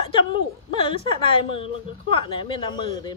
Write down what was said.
ចាំមុមើលសាក់ដែរមើលកខ្វក់ណែមានតែមើលទេ។